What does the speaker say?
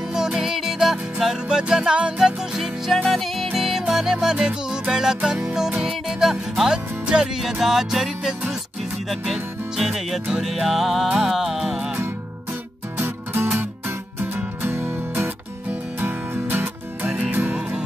ನೀಡಿದ, ಸರ್ವ ಜನಾಂಗಕ್ಕೂ ಶಿಕ್ಷಣ ನೀಡಿ ಮನೆ ಮನೆಗೂ ಬೆಳಕನ್ನು ನೀಡಿದ, ಅಚ್ಚರಿಯದ ಚರಿತೆ ಸೃಷ್ಟಿಸಿದ ಕೆಚ್ಚೆದೆಯ ದೊರೆಯ. ಮರೆಯೋ.